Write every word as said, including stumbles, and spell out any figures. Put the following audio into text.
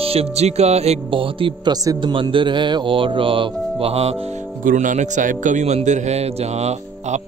शिव जी का एक बहुत ही प्रसिद्ध मंदिर है और वहाँ गुरु नानक साहिब का भी मंदिर है, जहाँ आप।